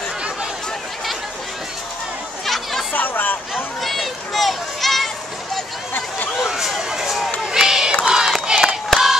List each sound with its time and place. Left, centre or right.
2.4 s chatter: centre
2.9 s chatter: left
3.8 s a sound: centre
6.3 s a sound: centre
7.5 s crowd: centre
8.0 s battle cry: centre